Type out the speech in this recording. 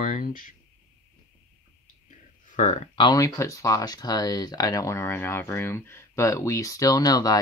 Orange fur. I only put slash because I don't want to run out of room, but we still know that.